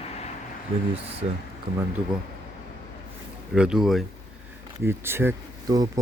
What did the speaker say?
여기서 그만두고 르두의 이 책도.